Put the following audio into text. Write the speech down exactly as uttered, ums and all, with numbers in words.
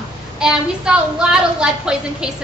And we saw a lot of lead poison cases.